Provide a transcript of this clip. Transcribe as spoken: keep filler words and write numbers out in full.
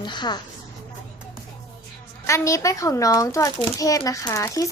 ค่ะ อันนี้เป็นของน้องจังหวัดกรุงเทพนะคะที่